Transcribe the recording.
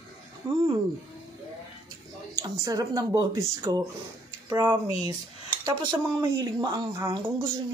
Ang sarap ng bopis ko. Promise. Tapos sa mga mahilig maanghang, kung gusto niyo